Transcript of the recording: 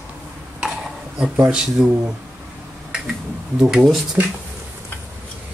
A parte do rosto.